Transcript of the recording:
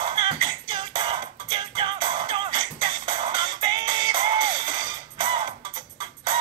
You don't mess with my baby.